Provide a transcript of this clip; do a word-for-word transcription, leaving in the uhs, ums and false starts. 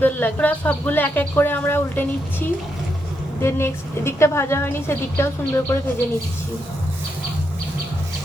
লাগে। ওরা সবগুলো এক এক করে আমরা উল্টে নিচ্ছি। দেন নেক্সট এদিকটা ভাজা হয়নি, সেদিকটাও সুন্দর করে ভেজে নিচ্ছি।